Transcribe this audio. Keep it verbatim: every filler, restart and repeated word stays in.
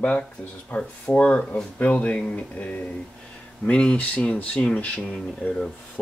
Back. This is part four of building a mini C N C machine out of